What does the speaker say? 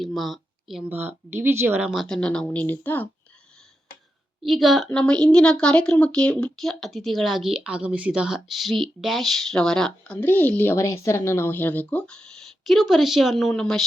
ಎಂಬ DVGಯವರ ಮಾತನ್ನು ನಾವು ನೆನೆಯುತ್ತಾ, ಈಗ ನಮ್ಮ ಇಂದಿನ ಕಾರ್ಯಕ್ರಮಕ್ಕೆ ಮುಖ್ಯ ಅತಿಥಿಗಳಾಗಿ ಆಗಮಿಸಿದ ಶ್ರೀ ಡ್ಯಾಶ್ ರವರ, ಅಂದರೆ ಇಲ್ಲಿ ಅವರ ಹೆಸರನ್ನು ನಾವು ಹೇಳಬೇಕು, ಕಿರುಪರಿಚಯವನ್ನು ನಮ್ಮ.